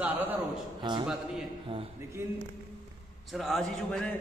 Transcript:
आ रहा था रोज, ऐसी बात नहीं है। हाँ। लेकिन सर आज ही जो मैंने।